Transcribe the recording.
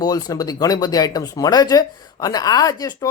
Balls ને બધી ઘણી બધી આઇટમ્સ મળે છે. અને આ જે સ્ટોલ.